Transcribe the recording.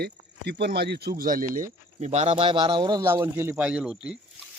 ती पण माझी चूक झालेली आहे. मी 12 बाय 12वरच लावण केली पाहिजे होती.